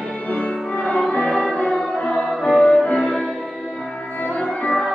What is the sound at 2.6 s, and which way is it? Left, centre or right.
Music, centre.